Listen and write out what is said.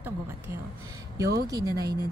것 같아요. 여기 있는 아이는.